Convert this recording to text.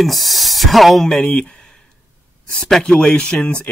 So many speculations.